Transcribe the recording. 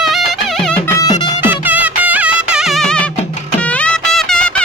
(no speech)